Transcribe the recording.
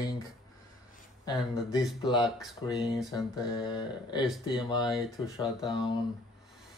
And these black screens and the HDMI to shut down.